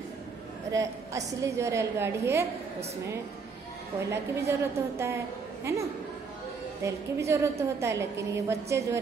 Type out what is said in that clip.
असली जो रेलगाड़ी है उसमें कोयला की भी ज़रूरत होता है, है ना, तेल की भी ज़रूरत होता है। लेकिन ये बच्चे जो।